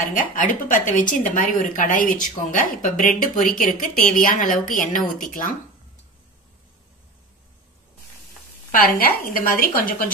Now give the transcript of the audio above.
பாருங்க, அடுப்பு பத்த வச்சு இந்த மாதிரி ஒரு கடாய் வச்சுக்கோங்க. இப்ப பிரெட் பொரிக்கிறதுக்கு தேவையான அளவுக்கு எண்ணெய் ஊத்திக்கலாம். பாருங்க, இந்த மாதிரி கொஞ்சம் கொஞ்சம்.